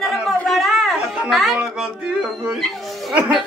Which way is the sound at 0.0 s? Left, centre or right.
Centre.